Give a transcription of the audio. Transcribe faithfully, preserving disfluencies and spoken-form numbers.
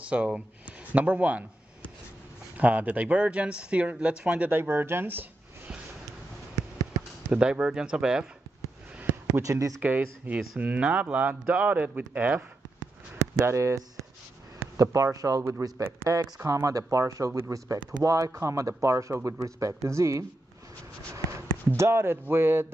So number one, uh, the divergence theory. Let's find the divergence. The divergence of F, which in this case is nabla dotted with F, that is the partial with respect to x, comma, the partial with respect to y, comma, the partial with respect to z, dotted with